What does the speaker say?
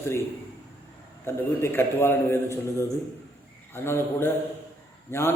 ஸ்திரீ தன் வீட்டை கட்டுவாள் என்று வேதம் சொல்லுகிறது. அதனால கூட ஞான.